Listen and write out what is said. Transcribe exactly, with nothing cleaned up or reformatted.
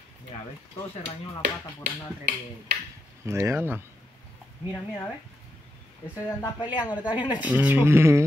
Mira, ves, todo se rañó la pata por andar atrevido. Mírala. Mira, mira, ves. Eso de andar peleando, le está viendo el chicho.